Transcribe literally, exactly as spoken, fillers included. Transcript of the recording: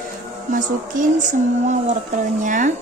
Masukin semua wortelnya.